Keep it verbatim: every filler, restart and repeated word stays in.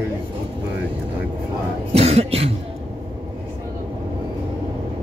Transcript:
Would be, you know, flaps.